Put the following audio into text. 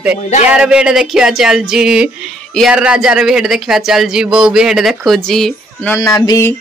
ୟାର ବି ଏଠି ଦେଖିବା ଚାଲିଛି, ୟାର ରାଜାର ବି ହେଠି ଦେଖିବା ଚାଲିଛି, ବୋଉ ବି ହେଠି ଦେଖୁଛି, ନନା ବି।